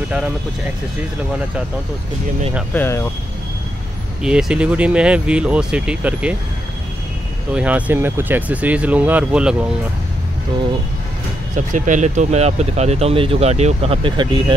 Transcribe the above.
Vitara में कुछ accessories लगवाना चाहता हूँ, तो उसके लिए मैं यहाँ पे आया हूँ। ये सिलीगुड़ी में है, व्हील ओ सिटी करके। तो यहाँ से मैं कुछ एक्सेसरीज लूँगा और वो लगवाऊँगा। तो सबसे पहले तो मैं आपको दिखा देता हूँ मेरी जो गाड़ी है वो कहाँ पे खड़ी है।